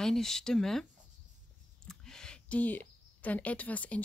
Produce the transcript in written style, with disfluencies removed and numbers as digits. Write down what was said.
Stimme, die dann etwas